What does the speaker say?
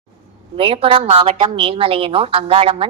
விழுப்புரம் மாவட்டம் மேல்மலையனூர் அங்காளம்மன்.